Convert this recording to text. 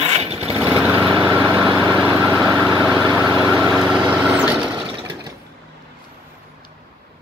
(no speech)